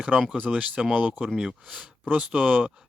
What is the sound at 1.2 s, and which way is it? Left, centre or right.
Speech, centre.